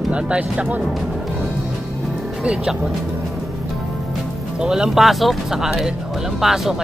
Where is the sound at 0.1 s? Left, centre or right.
Centre.